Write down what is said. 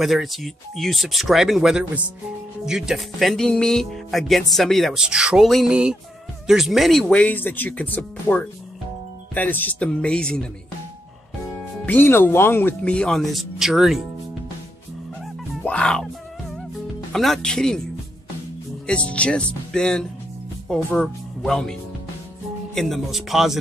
Whether it's you subscribing, whether it was you defending me against somebody that was trolling me. There's many ways that you can support that is just amazing to me. Being along with me on this journey. Wow. I'm not kidding you. It's just been overwhelming in the most positive.